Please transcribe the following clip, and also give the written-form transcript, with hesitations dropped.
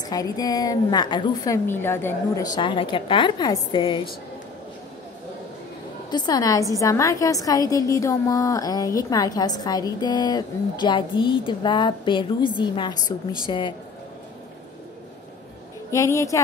خرید معروف میلاد نور شهرک غرب هستش. دوستان عزیزم، مرکز خرید لیدوما یک مرکز خرید جدید و بروزی محسوب می‌شه، یعنی یکی.